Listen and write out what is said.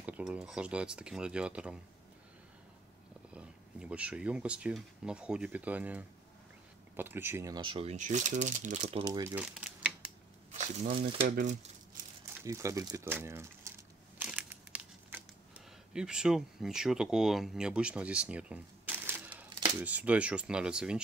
Который охлаждается таким радиатором. Небольшие емкости на входе питания. Подключение нашего винчестера, для которого идет сигнальный кабель и кабель питания. И все, ничего такого необычного здесь нету. То есть сюда еще устанавливается винчестер.